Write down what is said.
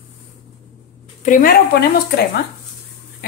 Primero ponemos crema.